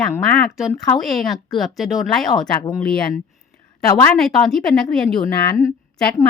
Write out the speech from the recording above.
อย่างมากจนเขาเองเกือบจะโดนไล่ออกจากโรงเรียน แต่ว่าในตอนที่เป็นนักเรียนอยู่นั้นแจ็ค